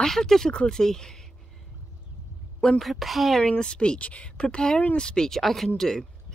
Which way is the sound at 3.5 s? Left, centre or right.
Centre.